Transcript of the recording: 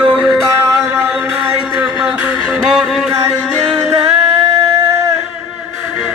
Ta vào ngày tương mơ một ngày như thế.